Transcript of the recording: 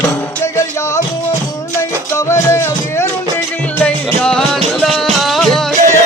இச்சைகள் யாவும் உன்னை தவிர வேறொன்று இல்லை யா அல்லாஹ்.